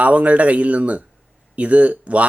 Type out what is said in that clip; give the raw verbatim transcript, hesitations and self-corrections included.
പാവങ്ങളുടെ കയ്യിൽ നിന്ന് ഇത്.